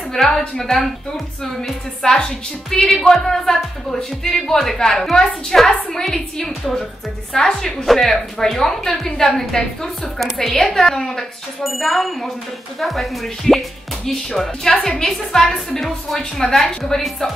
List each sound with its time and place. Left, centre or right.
0.1 s a woman's voice: centre
11.6 s a woman's voice: centre